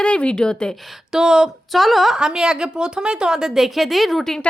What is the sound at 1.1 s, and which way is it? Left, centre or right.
A woman's voice, centre.